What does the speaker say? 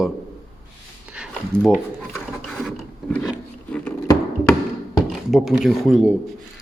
Бо Путін хуйло.